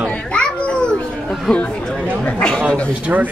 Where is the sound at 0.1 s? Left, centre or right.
Left.